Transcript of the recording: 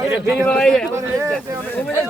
এটা ফ্রি বাবাই।